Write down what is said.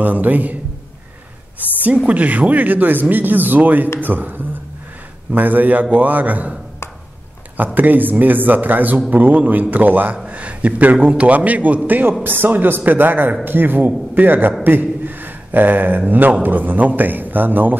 Quando, hein? 5 de junho de 2018. Mas aí agora, há 3 meses atrás, o Bruno entrou lá e perguntou: amigo, tem opção de hospedar arquivo PHP? Não, Bruno, não tem, tá? Não no